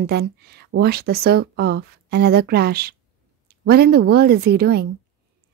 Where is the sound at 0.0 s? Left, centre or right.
Right.